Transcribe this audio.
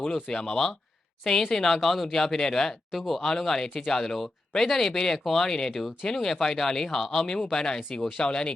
ဘူးလို့ဆိုရမှာပါ။စိတ်ရင်းစေတနာကောင်းသူတယောက်ဖြစ်တဲ့အတွက်သူ့ကိုအားလုံးကလည်းချစ်ကြသလိုပရိသတ်တွေပေးတဲ့ခွန်အားတွေနဲ့အတူချင်းလူငယ်ဖိုက်တာလေးဟာအောင်မြင်မှုပန်းတိုင်ဆီကိုလျှောက်လှမ်းနေ။